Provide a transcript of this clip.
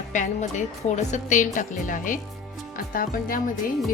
पॅनमध्ये थोडंसं तेल टाकलेलं आहे. आता आपण त्यामध्ये